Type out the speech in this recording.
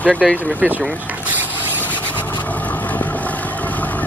Check deze met vis, jongens.